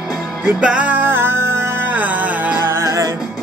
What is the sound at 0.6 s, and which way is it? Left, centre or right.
Music, centre.